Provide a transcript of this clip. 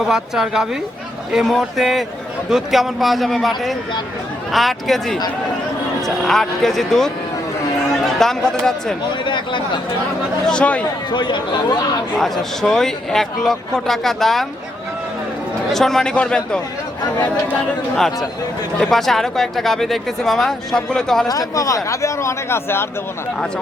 বাচ্চার গাভী। এই মুহূর্তে দুধ কেমন পাওয়া যাবে বাটে? 8 কেজি। আচ্ছা, 8 কেজি দুধ। দাম কত যাচ্ছেন? সই। আচ্ছা, সই 1 লক্ষ টাকা দাম। সম্মানী করবেন তো? আচ্ছা, এ পাশে আরো কয়েকটা গাভী দেখতেছি মামা, সবগুলো তো হলস্টেইন ফ্রিজিয়ান। গাভী আরো অনেক আছে, আর দেবো না। আচ্ছা।